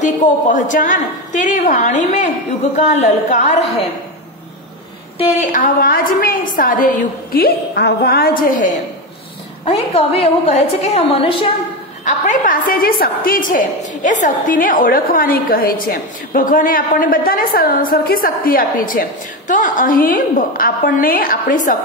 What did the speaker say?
को पहचान, तेरी वाणी में युग का ललकार है, તેરી આવાજ में સારે યુગ કી આવાજ હૈ. અહીં કવિ એવું કહે છે કે હે મનુષ્ય, આપણી પાસે જે શક્તિ છે એ શક્તિને ઓળખવાની કહે છે. ભગવાને આપણને બધાને સરખી શક્તિ આપી છે, તો અહીં આપણને આપણી શક્તિ.